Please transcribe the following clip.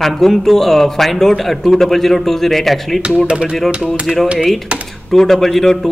I'm going to find out 200208, actually 200208, 2002.